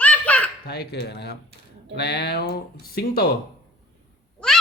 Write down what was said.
Tiger นะครับ แล้วสิงโต